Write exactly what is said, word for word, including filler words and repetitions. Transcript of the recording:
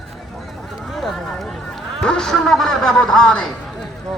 দুই শূন্য গোলের ব্যবধানে।